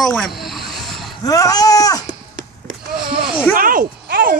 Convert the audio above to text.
Him. Ah! Oh! Oh!